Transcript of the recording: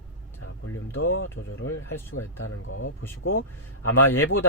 자, 볼륨도 조절을 할 수가 있다는 거 보시고, 아마 얘보다.